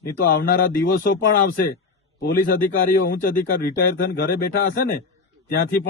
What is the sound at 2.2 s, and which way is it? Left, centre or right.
Speech, left.